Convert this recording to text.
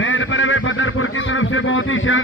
Red पर बदरपुर की तरफ से बहुत ही शानदार।